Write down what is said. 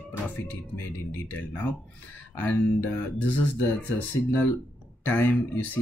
Profit it made in detail now. And this is the signal time. You see.